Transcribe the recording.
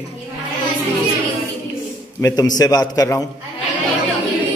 मैं तुमसे बात कर रहा हूं।